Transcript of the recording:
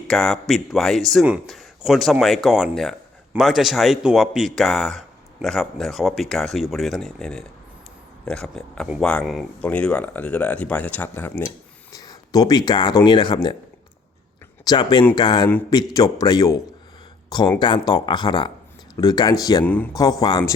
กาปิดไว้ ซึ่งคนสมัยก่อนเนี่ยมักจะใช้ตัวปีกานะครับเนี่ยคำว่าปีกาคืออยู่บริเวณตรงนี้นี่ นะครับเนี่ยผมวางตรงนี้ดีกว่าอาจจะได้อธิบายชัดๆนะครับเนี่ย ตัวปีกาตรงนี้นะครับเนี่ย จะเป็นการปิดจบประโยค ของการตอกอักขระ หรือการเขียนข้อความ